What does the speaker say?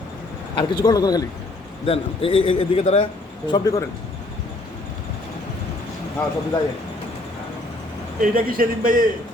আর কিছু করেন খালি দেন, এদিকে তারা সবটি করেন। হ্যাঁ, সবটি দাঁড়িয়ে। এইটা কি সেলিম ভাই?